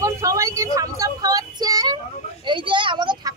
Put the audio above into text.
এখন সবাইকে Thums up খাওয়াচ্ছে। এই যে আমাদের।